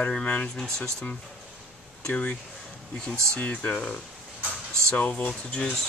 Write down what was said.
Battery management system GUI. You can see the cell voltages.